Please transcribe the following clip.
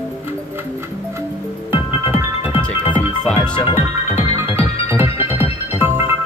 Take a few 5 symbol.